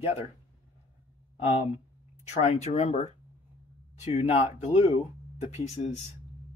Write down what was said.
Together, trying to remember to not glue the pieces.